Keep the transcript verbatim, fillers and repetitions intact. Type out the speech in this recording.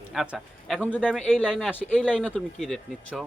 আচ্ছা, এখন যদি আমি এই লাইনে আসি, এই লাইনে তুমি কি রেট নিচ্ছ?